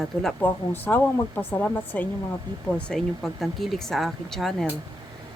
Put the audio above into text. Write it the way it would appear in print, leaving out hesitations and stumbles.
At wala po akong sawang magpasalamat sa inyong mga people sa inyong pagtangkilik sa aking channel.